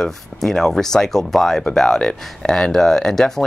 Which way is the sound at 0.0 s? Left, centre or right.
Centre.